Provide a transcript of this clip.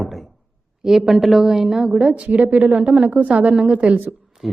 ఉంటాయి? ఏ పంటలో అయినా కూడా చీడపీడలు అంటే మనకు సాధారణంగా తెలుసు.